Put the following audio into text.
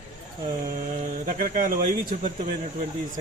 రకరకాల వైవిధ్యభరితమైనటువంటి.